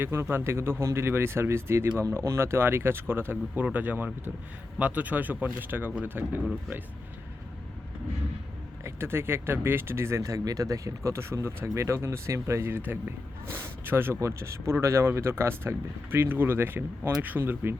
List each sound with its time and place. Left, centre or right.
0.0 s speech: right
8.8 s speech: right